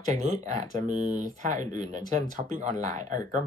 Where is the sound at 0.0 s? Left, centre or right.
Right.